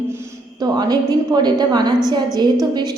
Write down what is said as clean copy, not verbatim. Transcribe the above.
তো অনেক দিন পর এটা বানাচ্ছি, আর যেহেতু বৃষ্টি।